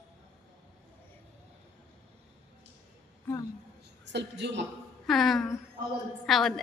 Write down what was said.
ಸ್ವಲ್ಪ ಜೂಮ. ಹಾಂ, ಹೌದು.